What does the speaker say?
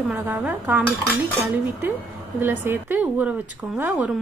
மிளகாவை காம்பு கிள்ளி கழுவிட்டு இதில் சேர்த்து ஊற வச்சுக்கோங்க. ஒரு